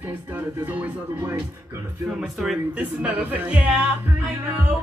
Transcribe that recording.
Can't start it, there's always other ways. Gonna feel my story. This is my buffet. Yeah, I know.